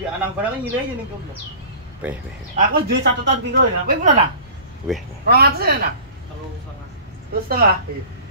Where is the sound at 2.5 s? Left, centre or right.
Right.